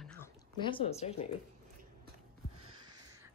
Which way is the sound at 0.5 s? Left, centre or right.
Centre.